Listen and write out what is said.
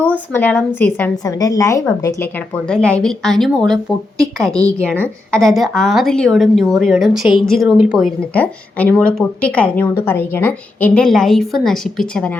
Boss Malayalam season 7-ന്റെ live അപ്ഡേറ്റിലേക്കാണ് പോകുന്നത്. ലൈവിൽ അനുമോള് പൊട്ടിക്കരയുകയാണ്. അതായത് ആദിലയോടും നൂറയോടും ചേഞ്ചിങ് റൂമിൽ പോയിരുന്നിട്ട് അനുമോള് പൊട്ടിക്കരഞ്ഞുകൊണ്ട് പറയുകയാണ്, എന്റെ ലൈഫ് നശിപ്പിച്ചവനാണ്.